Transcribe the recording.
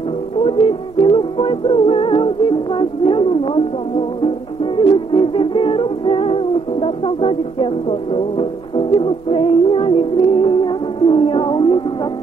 O destino foi cruel, desfazendo nosso amor, e nos fez beber o fel da saudade que é só dor. E você em alegria, minha alma está.